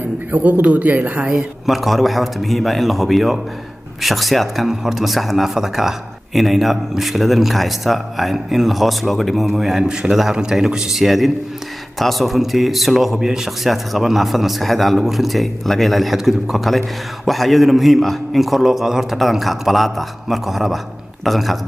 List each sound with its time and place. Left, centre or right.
0.3 s speech: right
1.3 s a man's voice: centre